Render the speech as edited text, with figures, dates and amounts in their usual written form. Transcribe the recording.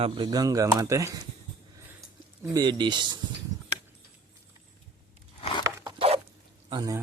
આપણી ગંગા માટે બે ડીશ અને.